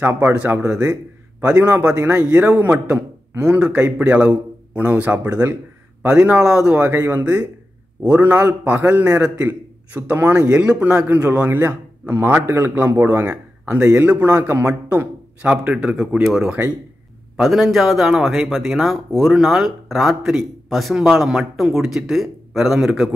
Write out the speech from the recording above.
சாப்பாடு சாப்பிட்றது. 13 பார்த்தீங்கன்னா இரவு மட்டும் 3 கைப்பிடி அளவு உணவு சாப்பிடுதல். 14வது வகை வந்து ஒரு நாள் பகல் நேரத்தில் சுத்தமான எள்ளு புண்ணாக்குன்னு சொல்லுவாங்க இல்லையா, இந்த மாட்டுகளுக்கெல்லாம் போடுவாங்க, அந்த எள்ளு புண்ணாக்கை மட்டும் சாப்பிட்டுட்டு இருக்கக்கூடிய ஒரு வகை. 15வதான வகை பார்த்திங்கன்னா ஒரு நாள் ராத்திரி பசும்பாலை மட்டும் குடிச்சிட்டு விரதம் இருக்கக்கூடிய.